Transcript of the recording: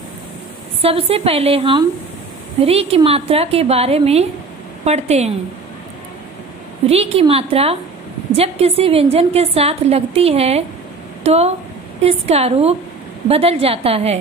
सबसे पहले हम री की मात्रा के बारे में पढ़ते हैं। री की मात्रा जब किसी व्यंजन के साथ लगती है तो इसका रूप बदल जाता है।